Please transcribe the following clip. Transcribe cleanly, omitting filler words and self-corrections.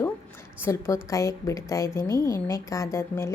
ಸ್ವಲ್ಪ ಹೊತ್ತು ಕಾಯಕ್ಕೆ ಬಿಡ್ತಾಯಿದ್ದೀನಿ. ಎಣ್ಣೆ ಕಾದಾದಮೇಲೆ.